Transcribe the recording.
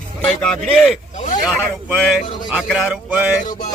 काकडी 10 रुपये, 11 रुपये.